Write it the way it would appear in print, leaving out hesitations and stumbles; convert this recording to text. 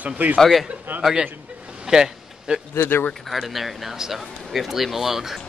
Please. Okay. They're working hard in there right now, so we have to leave them alone.